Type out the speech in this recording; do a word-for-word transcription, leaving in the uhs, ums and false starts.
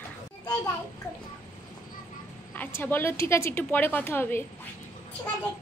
আচ্ছা বলো, ঠিক আছে, একটু পরে কথা হবে। ঠিক আছে।